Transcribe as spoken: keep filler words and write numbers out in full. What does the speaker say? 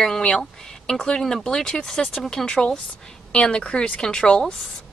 Wheel, including the Bluetooth system controls and the cruise controls.